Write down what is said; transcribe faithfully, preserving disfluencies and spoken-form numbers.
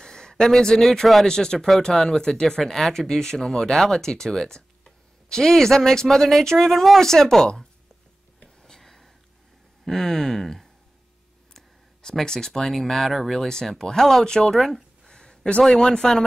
That means a neutron is just a proton with a different attributional modality to it. Geez, that makes Mother Nature even more simple. Hmm. This makes explaining matter really simple. Hello, children. There's only one fundamental